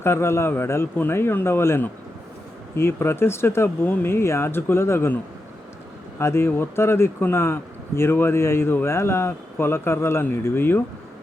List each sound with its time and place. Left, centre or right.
0.0 s speech: left
6.1 s speech: left